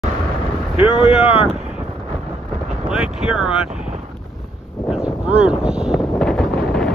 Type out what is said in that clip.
Here we are at Lake Huron. It's brutal.